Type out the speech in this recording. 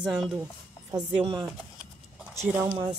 Usando, fazer uma, tirar umas.